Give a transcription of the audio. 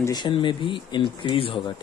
Congestion में भी increase होगा।